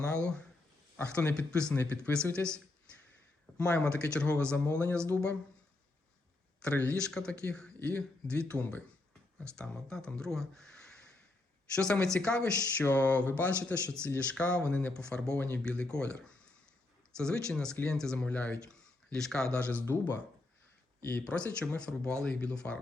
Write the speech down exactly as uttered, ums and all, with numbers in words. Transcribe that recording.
Каналу. А хто не підписаний, підписуйтесь. Маємо таке чергове замовлення з дуба. Три ліжка таких і дві тумби. Ось там одна, там друга. Що саме цікаве, що ви бачите, що ці ліжка, вони не пофарбовані в білий колір. Зазвичай нас клієнти замовляють ліжка навіть з дуба і просять, щоб ми фарбували їх в білу фарбу.